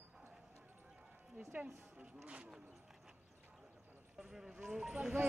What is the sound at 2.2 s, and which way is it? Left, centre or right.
Speech, right.